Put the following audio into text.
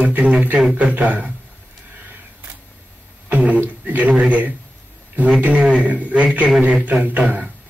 ಮತ್ತು ನರ್ತಕ್ಕಂಥ ಜನಗಳಿಗೆ, ವೇದಿಕೆ ಮೇಲೆ ಇರ್ತಂಥ.